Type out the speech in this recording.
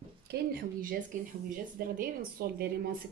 كاين حويجات دايرين ال solde، دايرين moins.